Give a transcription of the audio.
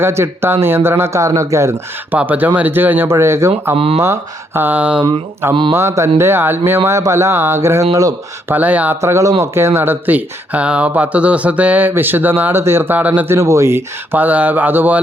ചിട്ട നിയന്ത്രണക്കാരനൊക്കെ ആയിരുന്നു. അപ്പോൾ അപ്പച്ചൻ മരിച്ചു കഴിഞ്ഞപ്പോഴേക്കും അമ്മ തന്റെ ആത്മീയമായ പല ആഗ്രഹങ്ങളും പല യാത്രകളുമൊക്കെ നടത്തി. 10 ദിവസത്തെ വിശുദ്ധനാട് തീർത്ഥാടനത്തിന് പോയി. അതുപോലെ.